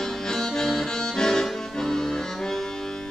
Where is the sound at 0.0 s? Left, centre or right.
Centre.